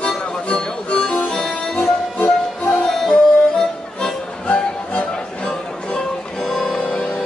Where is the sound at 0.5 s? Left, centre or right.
Left.